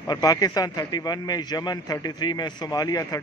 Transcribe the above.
और पाकिस्तान 31 में, यमन 33 में, सोमालिया।